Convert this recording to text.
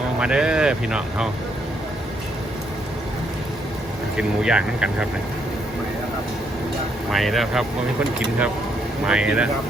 มาเด้อพี่น้องเฮา กินหมูย่างน้ำกันครับเนี่ย ใหม่แล้วครับ ใหม่แล้วครับบ่มีคนกินครับใหม่แล้ว ครับ